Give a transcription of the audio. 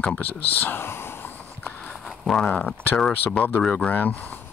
Compasses. We're on a terrace above the Rio Grande.